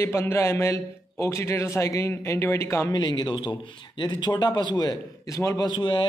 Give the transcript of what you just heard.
15 ml oxytetracycline antibiotic काम में लेंगे दोस्तों। यदि छोटा पशु है, स्मॉल पशु है।